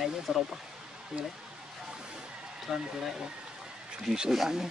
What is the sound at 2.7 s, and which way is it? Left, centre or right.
Speech, centre.